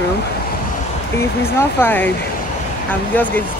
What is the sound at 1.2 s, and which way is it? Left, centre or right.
Speech, centre.